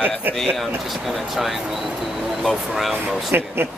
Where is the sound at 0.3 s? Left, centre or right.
Centre.